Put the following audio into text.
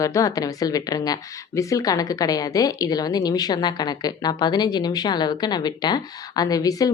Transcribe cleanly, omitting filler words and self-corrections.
வருதோ அத்தனை விசில் விட்டுருங்க. விசில் கணக்கு கிடையாது, இதில் வந்து நிமிஷம் தான் கணக்கு. நான் 15 நிமிஷம் அளவுக்கு நான் விட்டேன். அந்த விசில்.